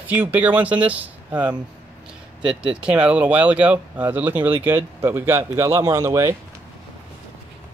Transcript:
Few bigger ones than this that came out a little while ago. They're looking really good, but we've got a lot more on the way.